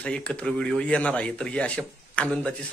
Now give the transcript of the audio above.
एकत्र व्हिडिओ येणार आहे. तर ही अशा आनंदाची.